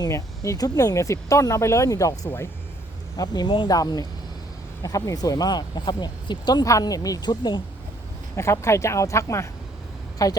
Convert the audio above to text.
เนี่ยมีชุดหนึ่งเนี่ย10ต้นเอาไปเลยนี่ดอกสวย นะครับมีม่วงดำเนี่ย นะครับนี่สวยมากนะครับเนี่ย10ต้นพันเนี่ยมีอีกชุดหนึ่ง นะครับ ใครจะเอาทักมา ใครจะ